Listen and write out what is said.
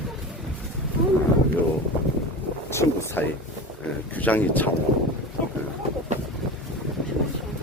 요 친구 사이, 규장이 창호.